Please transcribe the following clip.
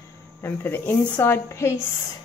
And for the inside piece,